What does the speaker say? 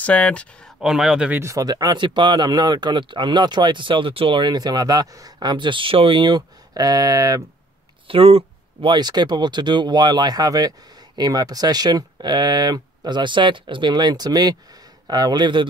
Said on my other videos for the Artipoppe, I'm not trying to sell the tool or anything like that. I'm just showing you through what it's capable to do while I have it in my possession. As I said, it's been lent to me. I will leave the